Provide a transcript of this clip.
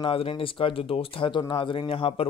नाज़रीन इसका जो दोस्त है तो नाज़रीन यहाँ पर।